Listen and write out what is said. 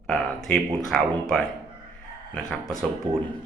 เทปูนขาวลงไป นะครับ ผสมปูน